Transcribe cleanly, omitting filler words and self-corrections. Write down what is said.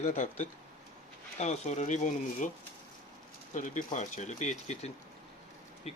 Taktık. Daha sonra ribonumuzu şöyle bir parçayla bir etiketin bir